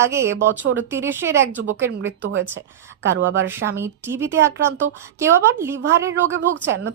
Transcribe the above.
আগে বছর 30-এর এক যুবকের মৃত্যু হয়েছে। কারো আবার স্বামী টিবিতে আক্রান্ত, কেউ আবার লিভারের রোগে ভুগছেন।